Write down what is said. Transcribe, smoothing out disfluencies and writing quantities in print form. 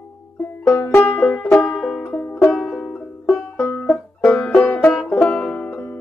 (no speech)